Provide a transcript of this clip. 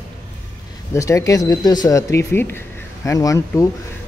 The staircase width is 3 feet and 1, 2,